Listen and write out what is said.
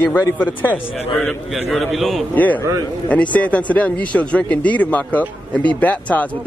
Get ready for the test. You gotta gird up your loins. Yeah. And he saith unto them, ye shall drink indeed of my cup, and be baptized with